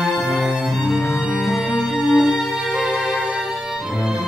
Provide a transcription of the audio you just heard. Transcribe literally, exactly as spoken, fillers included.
(no speech)